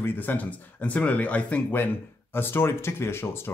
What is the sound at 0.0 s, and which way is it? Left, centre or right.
Speech, left.